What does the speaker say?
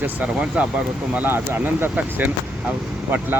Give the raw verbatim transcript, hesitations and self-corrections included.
सर्वांचा आभार होतो. मला आज आनंदाचा क्षण हा वाटला.